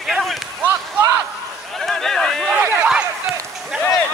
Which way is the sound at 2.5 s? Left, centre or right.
Right.